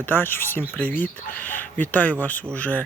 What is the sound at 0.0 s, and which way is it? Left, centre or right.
Speech, left.